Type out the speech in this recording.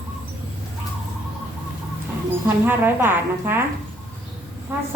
1,500 บาทนะคะ ถ้า